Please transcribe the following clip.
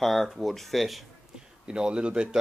Part would fit, you know, a little bit.